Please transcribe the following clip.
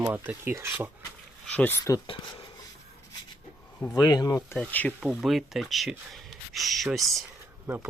Нема таких, що щось тут вигнуте, чи побите, чи щось на.